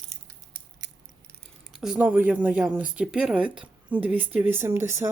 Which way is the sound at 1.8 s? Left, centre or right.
Centre.